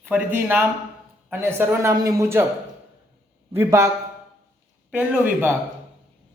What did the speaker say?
ફરીથી નામ અને સર્વનામની મુજબ વિભાગ. પહેલો વિભાગ.